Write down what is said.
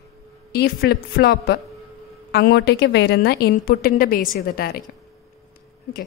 ഈ flip flop അങ്ങോട്ടേക്ക് വരുന്ന ഇൻപുട്ടിന്റെ ബേസ് ചെയ്തിട്ടായിരിക്കും. ഓക്കെ.